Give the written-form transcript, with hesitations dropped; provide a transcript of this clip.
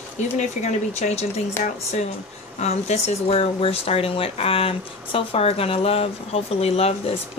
Even if you're going to be changing things out soon, this is where we're starting with. I'm so far going to love, hopefully love this.